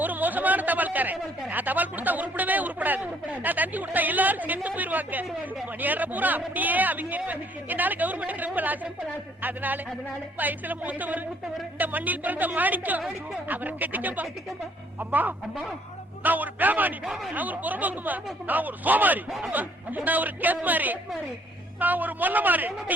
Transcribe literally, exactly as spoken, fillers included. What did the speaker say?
ஒரு மோசமான தபால்காரன். நான் தபால் கொடுத்தா உருப்படவே உருப்படாது. நான் தந்தி கொடுத்தா எல்லாரும் செத்து போயிருவாங்க. மணியாடுற பூரா அப்படியே அமைக்கிருவேன். என்னால கவர்மெண்ட்டுக்கு ரொம்ப லாஸ். அதனால வயசுல மூத்தவர், இந்த மண்ணில் பிறந்த மாணிக்கம், அவரை கட்டிக்கப்பா. அம்மா, அம்மா, நான் ஒரு பேமானி. நான் ஒரு புறம்போக்குமா. நான் ஒரு சோமாரி. அம்மா, நான் ஒரு கேப் மாதிரி. நான் ஒரு மொல்ல மாறி.